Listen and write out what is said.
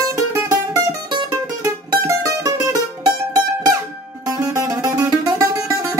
(no speech)